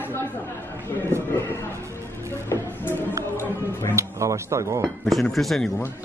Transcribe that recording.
아, 맛있다 이거. 맥주는 필센이구만.